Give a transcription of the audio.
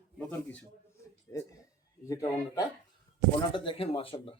নতুন কিছু। যেটা ওড়নাটা দেখেন মাশাআল্লাহ।